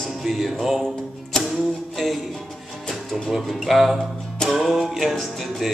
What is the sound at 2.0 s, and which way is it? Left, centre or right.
Music, centre.